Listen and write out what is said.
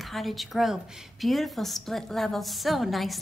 Cottage Grove. Beautiful split level, so nice.